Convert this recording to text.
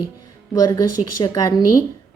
वर्ग शिक्षकांनी.